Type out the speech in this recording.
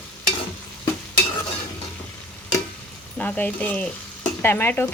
నాకైతే టమాటో.